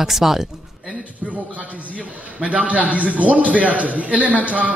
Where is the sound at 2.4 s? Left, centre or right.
Right.